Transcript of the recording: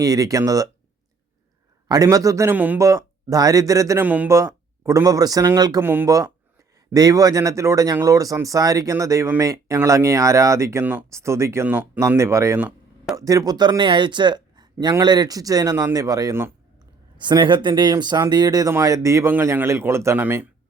ഇരിക്കുന്നത്. അടിമത്വത്തിന് മുമ്പ്, ദാരിദ്ര്യത്തിന് മുമ്പ്, കുടുംബ പ്രശ്നങ്ങൾക്ക് മുമ്പ് ദൈവവചനത്തിലൂടെ ഞങ്ങളോട് സംസാരിക്കുന്ന ദൈവമേ, ഞങ്ങളങ്ങേ ആരാധിക്കുന്നു, സ്തുതിക്കുന്നു, നന്ദി പറയുന്നു. തിരുപുത്രനെ അയച്ച് ഞങ്ങളെ രക്ഷിച്ചതിന് നന്ദി പറയുന്നു. സ്നേഹത്തിന്റെയും ശാന്തിയുടേതുമായ ദീപങ്ങൾ ഞങ്ങളിൽ കൊളുത്തണമേ.